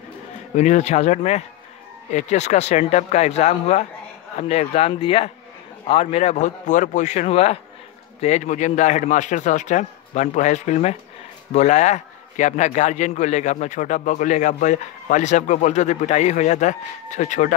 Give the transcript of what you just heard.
1966 में HS का sent up का एग्ज़ाम हुआ, हमने एग्ज़ाम दिया और मेरा बहुत पुअर पोजीशन हुआ। तेज मुजुमदार हेडमास्टर था उस time Bhanpur high school में, बुलाया कि अपना गार्जियन को लेकर, अपना छोटा अब्बा को लेकर, अब्बा वाली सबको बोलते तो पिटाई हो जाता, तो छोटा।